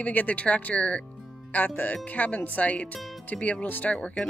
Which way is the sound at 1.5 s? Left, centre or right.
Left.